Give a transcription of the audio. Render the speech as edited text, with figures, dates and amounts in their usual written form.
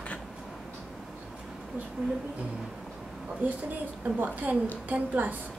Pukul 10 lebih. Oh, yesterday is about 10 plus.